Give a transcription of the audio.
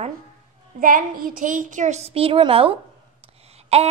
Then you take your speed remote.